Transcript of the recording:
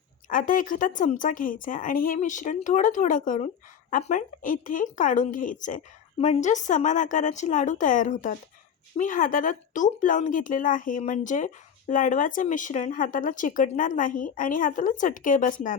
आता एखादा चमचा घ्यायचा आहे आणि हे मिश्रण थोडं थोडं करून आपण इथे काढून घ्यायचं आहे, म्हणजे समान आकाराचे लाडू तयार होतात. मी हाताला तूप लावून घेतलेलं आहे, म्हणजे लाडवाचे मिश्रण हाताला चिकटणार नाही आणि हाताला चटके बसणार.